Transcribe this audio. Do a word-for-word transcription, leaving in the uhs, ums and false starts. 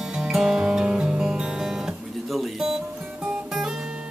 We did the lead.